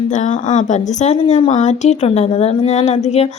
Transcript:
പഞ്ചസാര ഞാൻ മാറ്റിയിട്ടുണ്ടായിരുന്നു. അതാണ് ഞാൻ അധികം.